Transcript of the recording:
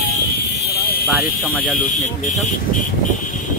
बारिश का मज़ा लूटने के लिए सब।